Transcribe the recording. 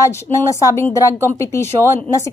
Ng nasabing drag competition na si